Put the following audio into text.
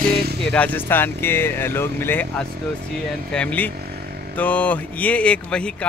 के राजस्थान के लोग मिले हैं, आशुतोष जी एंड फैमिली। तो ये एक वही।